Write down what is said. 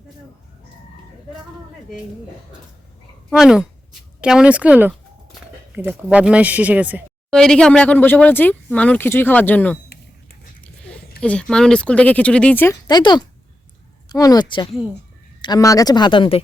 মানু কেমন স্কুল হলো? এই দেখো বদমাইশ এসে গেছে। তো এইদিকে আমরা এখন বসে পড়েছি মানুর খিচুড়ি খাওয়ার জন্য। এই যে মানুর স্কুল থেকে খিচুড়ি দিয়েছে, তাই তো মানু? আচ্ছা, আর মা গেছে ভাত আনতে।